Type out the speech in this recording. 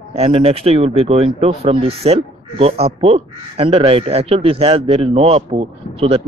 And next you will be going to from this cell go up and right. Actually this has, there is no up, so that